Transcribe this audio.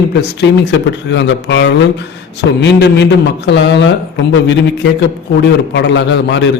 Plus streaming செய்யப்பட்டிருக்கிற அந்த பாடல் so மீண்டும் மீண்டும் மக்களால் ரொம்ப விரும்பி கேட்கக்கூடிய ஒரு பாடலாக அது மாறி இருக்கு.